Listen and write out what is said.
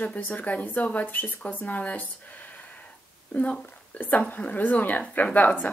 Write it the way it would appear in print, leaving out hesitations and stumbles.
Żeby zorganizować, wszystko znaleźć. No, sam pan rozumie, prawda, o co